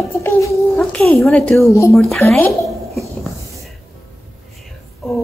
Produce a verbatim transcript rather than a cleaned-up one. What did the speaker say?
Okay, you wanna do one more time?